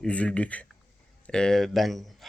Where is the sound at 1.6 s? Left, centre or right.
Centre.